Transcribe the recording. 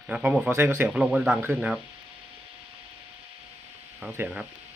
นะพอโหมด Frozen ก็เสียงพัดลมก็จะดังขึ้นนะครับ ฟังเสียงครับ